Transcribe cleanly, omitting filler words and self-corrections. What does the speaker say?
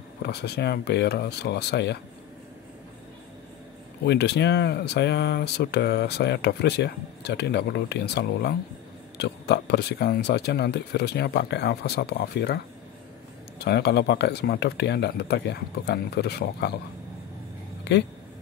Prosesnya hampir selesai ya. Windows-nya sudah saya defreeze ya, jadi tidak perlu diinstal ulang. Cukup tak bersihkan saja nanti virusnya pakai Avast atau Avira. Soalnya kalau pakai Smadav dia tidak detek ya, bukan virus lokal. Oke.